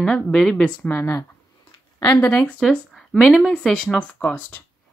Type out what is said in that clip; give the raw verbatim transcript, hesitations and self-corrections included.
In a very best manner. And the next is minimization of cost.